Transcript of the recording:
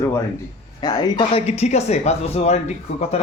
Warranty. এই কথা কি ঠিক আছে? 5 বছর ওয়ারেন্টি কথা।